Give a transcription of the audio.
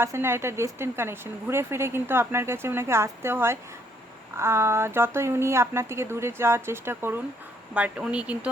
আসে না, এটা ডিস্টেন্ট কানেকশন। ঘুরে ফিরে কিন্তু আপনার কাছে ওনাকে আসতে হয়। যতই উনি আপনার থেকে দূরে যাওয়ার চেষ্টা করুন, বাট উনি কিন্তু।